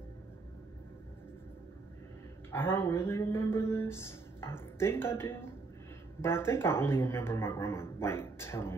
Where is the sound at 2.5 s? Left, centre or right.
Centre.